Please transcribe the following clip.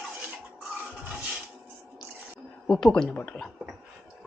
உப்பு கொஞ்சம் போட்டுடலாம்.